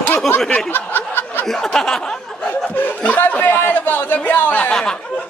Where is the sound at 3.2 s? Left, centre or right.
Left.